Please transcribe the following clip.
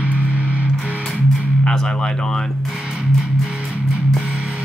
As I Lie Down.